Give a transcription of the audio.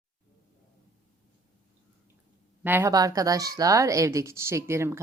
Merhaba arkadaşlar, Evdeki Çiçeklerim.